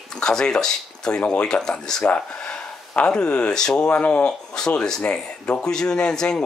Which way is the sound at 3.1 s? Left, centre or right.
Centre.